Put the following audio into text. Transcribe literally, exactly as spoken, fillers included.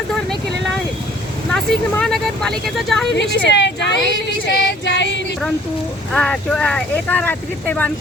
धरणे केलेला आहे. नाशिक महानगरपालिकेचा जाहीर निषेध, जाहीर निषेध, जाहीर निषेध. परंतु अ, किंवा एका रात्रीत ते बांध.